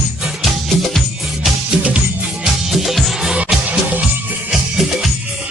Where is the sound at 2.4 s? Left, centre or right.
Centre.